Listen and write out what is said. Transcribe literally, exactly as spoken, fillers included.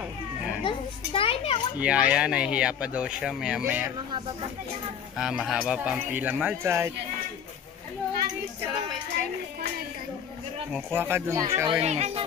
Yan. Das ist deine und Yaya, nahihiya pa daw siya maya-maya. Mahaba pa. Ah, mahaba pa ang pila. Mahlzeit. Kuha ka dun, shower mo.